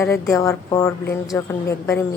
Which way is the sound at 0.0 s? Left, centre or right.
Centre.